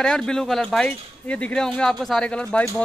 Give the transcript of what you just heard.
और blue colour भाई, ये दिख रहे होंगे आपको सारे कलर भाई, बहुत।